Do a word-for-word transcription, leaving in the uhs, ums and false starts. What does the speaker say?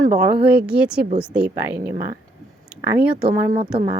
বড় হয়ে গিয়েছি বুঝতেই পারিনি মা। আমিও তোমার মতো মা।